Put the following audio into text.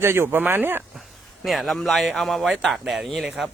จะอยู่ประมาณเนี้ย เนี่ยลำไรเอามาไว้ตากแดดอย่างนี้เลยครับ